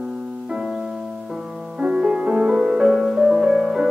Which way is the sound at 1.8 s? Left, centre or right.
Right.